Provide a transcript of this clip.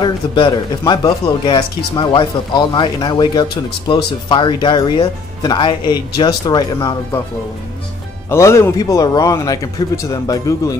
The better. If my buffalo gas keeps my wife up all night and I wake up to an explosive fiery diarrhea, then I ate just the right amount of buffalo wings. I love it when people are wrong and I can prove it to them by Googling.